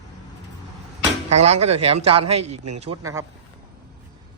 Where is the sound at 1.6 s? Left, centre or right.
Right.